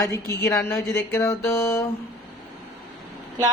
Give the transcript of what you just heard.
আজকে কি কি রান্না হয়েছে দেখতে দাও তো।